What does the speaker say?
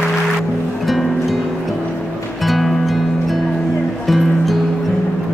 (no speech)